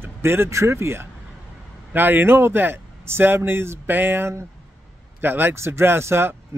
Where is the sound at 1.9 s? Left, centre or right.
Right.